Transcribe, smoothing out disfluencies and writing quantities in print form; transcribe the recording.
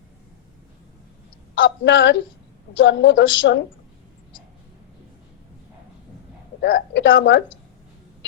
আপনার জন্ম দর্শন, এটা আমার।